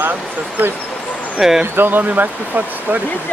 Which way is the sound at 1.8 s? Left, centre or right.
Right.